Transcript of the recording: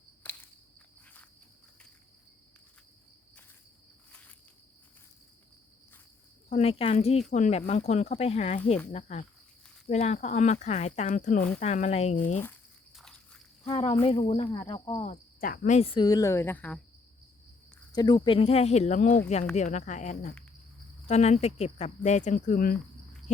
เพราะในการที่คนแบบบางคนเข้าไปหาเห็ดนะคะ เวลาเขาเอามาขายตามถนนตามอะไรอย่างนี้ ถ้าเราไม่รู้นะคะ เราก็จะไม่ซื้อเลยนะคะ จะดูเป็นแค่เห็ดละโงกอย่างเดียวนะคะแอดนะ ตอนนั้นไปเก็บกับแดจังกึม